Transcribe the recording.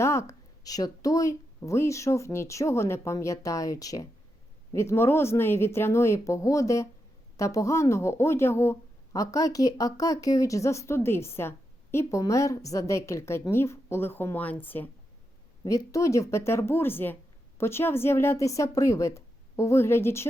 Так, що той вийшов, нічого не пам'ятаючи. Від морозної вітряної погоди та поганого одягу Акакій Акакійович застудився і помер за декілька днів у лихоманці. Відтоді в Петербурзі почав з'являтися привид у вигляді.